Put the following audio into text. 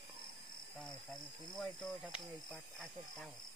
San kimua itu saya punya ipar Asep tahu.